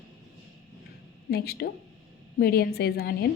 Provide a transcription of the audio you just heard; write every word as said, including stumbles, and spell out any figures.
Next medium size onion.